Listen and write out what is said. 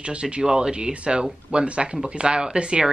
Just a duology, so when the second book is out, the series